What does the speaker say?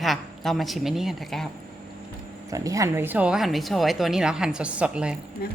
ค่ะ เรามาชิมไอ้นี่กันเถอะแก้ว ส่วนที่หั่นไว้โชว์ก็หั่นไว้โชว์ไอ้ตัวนี้เราหั่นสดๆเลย